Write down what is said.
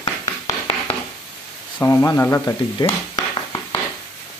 சமமாக நல்லா தட்டிக்கிட்டு.